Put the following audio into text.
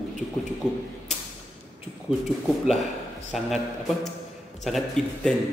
Cukup-cukuplah sangat apa? Sangat intens.